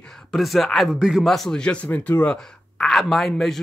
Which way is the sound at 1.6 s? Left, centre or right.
Centre.